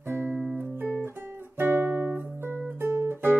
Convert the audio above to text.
(no speech)